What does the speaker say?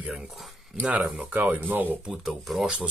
Igranku. Naravno, kao i mnogo puta u prošlosti,